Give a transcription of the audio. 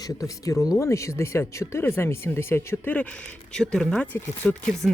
Товсті рулони 64 замість 74, 14% знижки.